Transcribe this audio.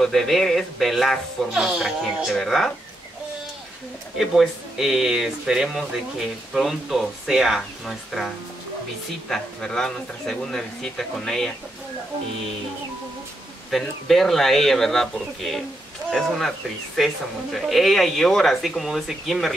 Deber es velar por nuestra gente, ¿verdad? Y pues esperemos de que pronto sea nuestra visita, ¿verdad? Nuestra segunda visita con ella y verla a ella, ¿verdad? Porque es una tristeza mucho. Ella llora, así como dice Kimberly.